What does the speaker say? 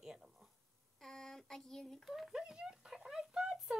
Animal? A unicorn? A unicorn. I thought so.